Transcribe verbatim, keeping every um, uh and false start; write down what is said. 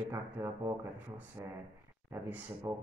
Carte da poker forse le ha viste poco.